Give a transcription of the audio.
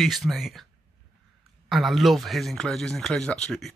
Beast, mate. And I love his enclosure. His enclosure is absolutely